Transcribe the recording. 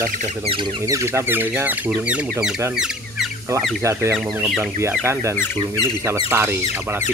Sudah senang burung ini, kita pengennya burung ini mudah-mudahan kelak bisa ada yang mengembangbiakkan dan burung ini bisa lestari, apalagi.